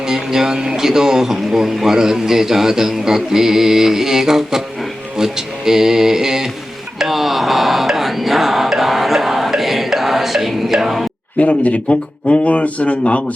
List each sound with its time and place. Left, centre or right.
0.1 s speech: centre
7.0 s music: centre
11.3 s speech: left